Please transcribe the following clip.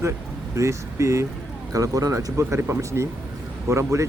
Crispy. Kalau korang nak cuba karipap macam ni, korang boleh.